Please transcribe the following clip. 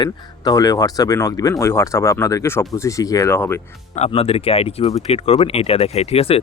তাহলে হোয়াটসঅ্যাপে নক দিবেন, ওই হোয়াটসঅ্যাপে আপনাদেরকে সব কিছু শিখিয়ে দেওয়া হবে। আপনাদেরকে আইডি কীভাবে ক্রিয়েট করবেন এটা দেখাই, ঠিক আছে?